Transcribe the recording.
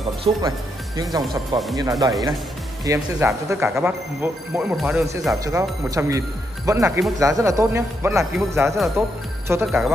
Phẩm súp này, những dòng sản phẩm như là đẩy này thì em sẽ giảm cho tất cả các bác, mỗi một hóa đơn sẽ giảm cho các bác 100.000. Vẫn là cái mức giá rất là tốt nhé, vẫn là cái mức giá rất là tốt cho tất cả các bác.